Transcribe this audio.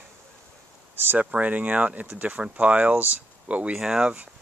Separating out into different piles what we have.